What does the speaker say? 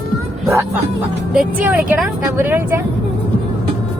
ദച്ചിയെ വിളിക്കടാ, തമ്പുരെ വിളിച്ചാ.